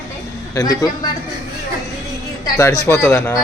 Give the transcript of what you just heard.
ఎందుకు? వర్షం పడుతుంది, ఇది తడిసిపోతుందనా?